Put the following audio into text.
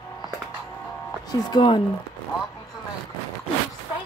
She's gone.